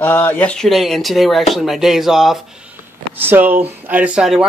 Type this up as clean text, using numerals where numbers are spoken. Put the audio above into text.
Yesterday and today were actually my days off, so I decided why